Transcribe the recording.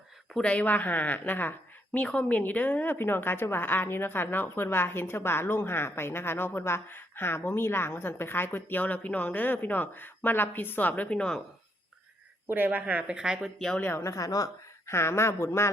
ผู้ใดว่า 5 นะคะ มีคอมเมนต์อยู่เด้อพี่น้องคะ ชบาอ่านอยู่นะคะเนาะ เพิ่นว่าเห็นชบาลง 5 ไปนะคะเนาะ เพิ่นว่า 5 บ่มีล่างว่าซั่น ไปขายก๋วยเตี๋ยวแล้วพี่น้องเด้อพี่น้อง มารับผิดชอบเด้อพี่น้อง ผู้ใดว่า 5 ไปขายก๋วยเตี๋ยวแล้วนะคะเนาะ 5 มาบนมา